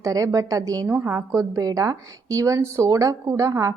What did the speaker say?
But ಅದೇನು ಹಾಕೋದು ಬೇಡ. ಈವನ್ ಸೋಡಾ ಕೂಡ.